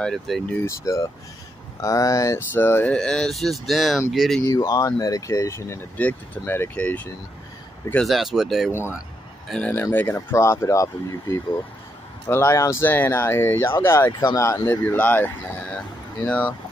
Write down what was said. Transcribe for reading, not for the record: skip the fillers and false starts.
If they knew stuff. Alright, so it's just them getting you on medication and addicted to medication because that's what they want. And then they're making a profit off of you people. But like I'm saying out here, y'all gotta come out and live your life, man. You know?